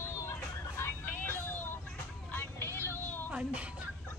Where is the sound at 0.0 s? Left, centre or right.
Left.